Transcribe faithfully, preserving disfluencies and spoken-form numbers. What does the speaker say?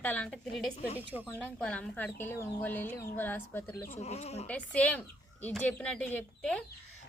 అంటే three days పెట్టించుకోకుండా ఇంకో వాళ్ళ అమ్మ కాడికి వెళ్ళి ఒంగోలు వెళ్ళి ఒంగోలు ఆసుపత్రిలో చూపించుకుంటే సేమ్ ఇది చెప్పినట్టు చెప్తే.